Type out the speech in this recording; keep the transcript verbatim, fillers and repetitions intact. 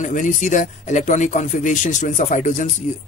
When you see the electronic configuration, students, of hydrogens, you,